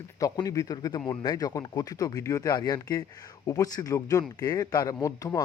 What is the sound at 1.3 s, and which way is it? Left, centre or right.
Speech, left.